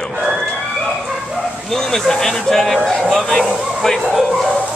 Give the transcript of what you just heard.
Bloom is an energetic, loving, playful,